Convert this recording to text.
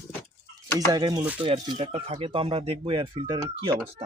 এই জায়গায় মূলত এয়ার ফিল্টারটা থাকে। তো আমরা দেখবো এয়ার ফিল্টারের কি অবস্থা।